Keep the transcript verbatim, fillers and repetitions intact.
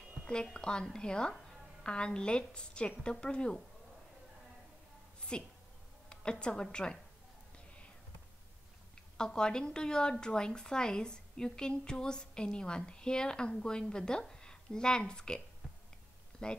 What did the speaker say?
Click on here and let's check the preview. See, it's our drawing. According to your drawing size, you can choose anyone. Here I'm going with the landscape. Let's